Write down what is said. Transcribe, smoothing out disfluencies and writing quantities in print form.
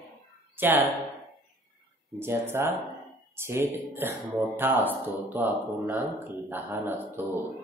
4. ज्याचा छेद मोठा असतो तो अपूर्णांक लहान असतो.